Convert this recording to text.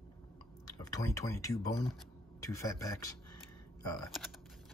Of 2022 Bone, two fat packs.